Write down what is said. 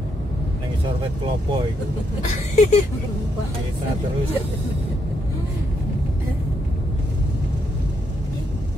Nang isor wit klopo iku. Kita terus.